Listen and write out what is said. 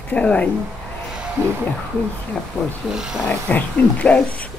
Estaba ahí. Y ella fue y se apoyó para calentarse.